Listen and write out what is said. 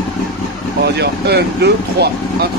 On va dire 1, 2, 3. Entre